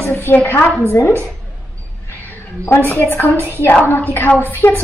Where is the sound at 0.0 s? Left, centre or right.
Left.